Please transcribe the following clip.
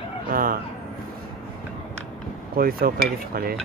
まあ、こういう紹介ですかね。